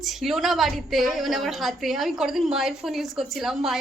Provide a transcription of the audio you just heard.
ছিল না বাড়িতে, মানে আমার হাতে। আমি কতদিন মায়ের ফোন ইউজ করছিলাম, মায়ের।